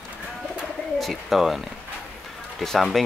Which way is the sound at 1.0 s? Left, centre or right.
Centre.